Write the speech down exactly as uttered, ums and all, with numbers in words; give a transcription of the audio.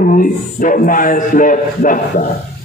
dot my slash daftar.